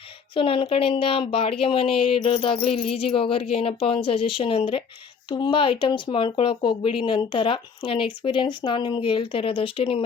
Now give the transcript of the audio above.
So ನನ್ನ ಕಡೆಯಿಂದ ಬಾಡಿಗೆ ಮನೆ ಇರೋದಾಗಲಿ ಲೀಜಿಗೆ ಹೋಗೋರ್ಗೆ ಏನಪ್ಪ ಒಂದು ಸಜೆಷನ್ ಅಂದರೆ, ತುಂಬ ಐಟಮ್ಸ್ ಮಾಡ್ಕೊಳಕ್ಕೆ ಹೋಗ್ಬೇಡಿ. ನಂತರ ನನ್ನ ಎಕ್ಸ್ಪೀರಿಯೆನ್ಸ್ ನಾನು ನಿಮ್ಗೆ ಹೇಳ್ತಾ ಇರೋದಷ್ಟೇ. ನಿಮ್ಮ.